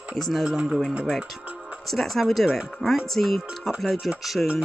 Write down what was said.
is no longer in the red. So that's how we do it, right? So you upload your tune.